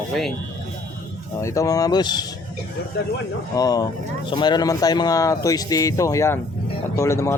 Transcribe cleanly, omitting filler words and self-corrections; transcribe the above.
Okay. Oh, ito mga boss. Jordan 1, no? Oh. So mayroon naman tayong mga toys dito, yan. Katulad ng mga